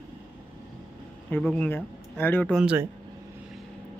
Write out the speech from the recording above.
हे बघून घ्या, ॲडिओटोनचं आहे.